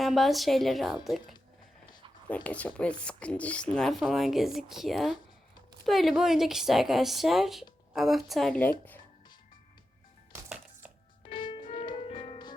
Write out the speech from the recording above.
Bazı şeyler aldık. Arkadaşlar böyle sıkıntı falan gözüküyor. Böyle bir oyuncak işte arkadaşlar. Anahtarlık.